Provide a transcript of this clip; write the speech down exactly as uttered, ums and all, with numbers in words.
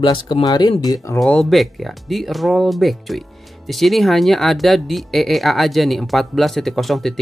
Kemarin di rollback ya, di rollback cuy. Di sini hanya ada di E E A aja nih empat belas titik nol.